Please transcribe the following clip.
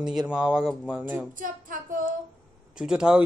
নিজের মা বাবাকে মানে চুপচাপ থাকো। চুপচাপ থাকো।